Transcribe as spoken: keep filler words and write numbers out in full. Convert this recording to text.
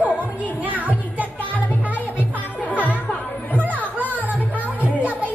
โอ้องค์หญิงอ่ะองค์หญิงจัดการแล้วไหมคะอย่าไปฟังนะคะเขาหลอกล่อเราไหมคะองค์หญิงอย่าไป